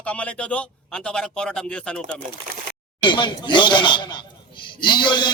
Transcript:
అమలవుతుందో అంతవరకు పోరాటం చేస్తూనే ఉంటాం మేము. యోజన. ఈ యోజన.